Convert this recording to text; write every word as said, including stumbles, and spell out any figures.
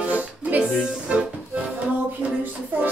Mis. Dan hoop je lucifers.